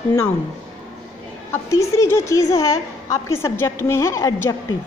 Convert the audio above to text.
Noun. अब तीसरी जो चीज़ है आपके सब्जेक्ट में है एडजेक्टिव।